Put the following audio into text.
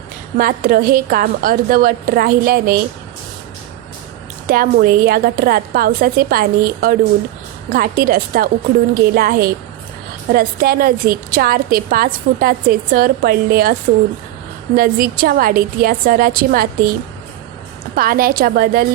मात्र हे काम अर्धवट राहिल्याने त्यामुळे या गटारात पावसाचे पाणी अडून घाटी रस्ता उखडून गेला आहे. रस्त्यानजीक 4 ते 5 फुटाचे चर पडले असून नजीकच्या वाडीत या चराची माती पाण्याच्या बदल.